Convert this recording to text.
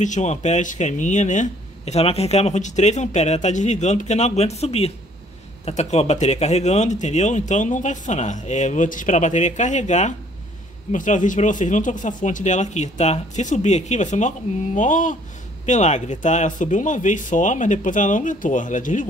21 amperes, que é minha, né? Essa máquina recarrega uma fonte de 3 amperes, ela tá desligando porque não aguenta subir. Tá com a bateria carregando, entendeu? Então não vai funcionar. Vou te esperar a bateria carregar e mostrar o vídeo pra vocês. Não tô com essa fonte dela aqui, tá? Se subir aqui vai ser um mó milagre, tá? Ela subiu uma vez só, mas depois ela não aguentou, ela desligou.